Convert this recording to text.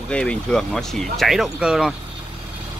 Ok, bình thường, nó chỉ cháy động cơ thôi.